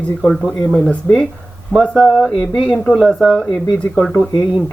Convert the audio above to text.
Is equal to A minus B, ಮಸ A B into ಲಸ A B is equal to A into.